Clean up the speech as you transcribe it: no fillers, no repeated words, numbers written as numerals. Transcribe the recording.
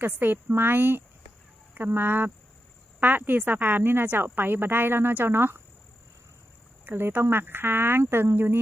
เกษตรไม้ ก็มาปะตี้สะพานนี่นะเจ้า ไปบ่ได้แล้วเนาะเจ้าเนาะ ก็เลยต้องมาค้างเติ่งอยู่นี